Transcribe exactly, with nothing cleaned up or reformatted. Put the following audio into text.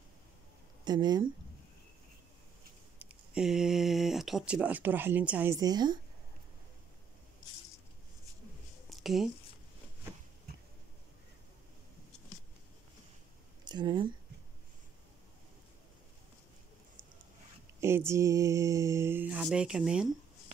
تمام. آه هتحطي بقى الطرح اللي انت عايزاها. Okay تمام. ادي عباية كمان.